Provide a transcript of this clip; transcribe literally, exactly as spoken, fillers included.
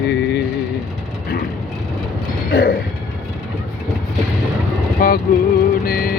ফাগুনে।